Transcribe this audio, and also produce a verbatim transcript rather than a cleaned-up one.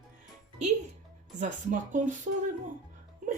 І за смаком солимо. Ми.